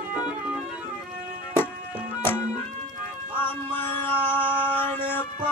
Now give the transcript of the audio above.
हम आण।